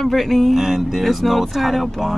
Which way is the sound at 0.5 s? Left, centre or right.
Centre.